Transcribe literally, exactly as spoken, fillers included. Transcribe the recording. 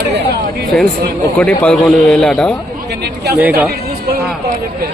Friends, ఒకటి పదకొండు వేలు అట మేక.